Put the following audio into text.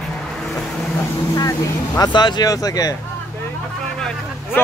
Massage also okay.